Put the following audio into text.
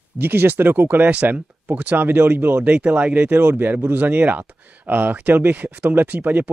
Díky, že jste dokoukali až sem. Pokud se vám video líbilo, dejte like, dejte odběr, budu za něj rád. Chtěl bych v tomhle případě